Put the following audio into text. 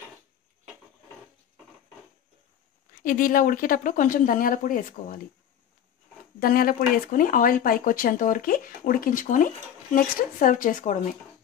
ఇది ఇలా ఉడికేటప్పుడు కొంచెం ధనియాల పొడి వేసుకోవాలి. ధనియాల పొడి వేసుకొని ఆయిల్ పైకి వచ్చేంత వరకు ఉడికించుకొని నెక్స్ట్ సర్వ్ చేసుకోవడమే.